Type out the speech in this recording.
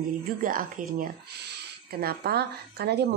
Juga akhirnya. Kenapa? Karena dia